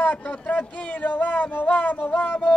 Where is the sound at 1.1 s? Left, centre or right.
Left.